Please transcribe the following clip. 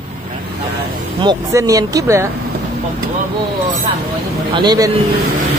หมกเส้นเนียนกิ๊บเลยฮะ อันนี้เป็น